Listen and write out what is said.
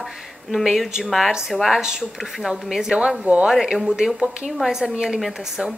no meio de março, eu acho, pro final do mês. Então agora eu mudei um pouquinho mais a minha alimentação.